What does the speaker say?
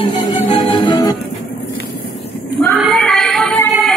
माँ, मेरा टाइम हो गया है।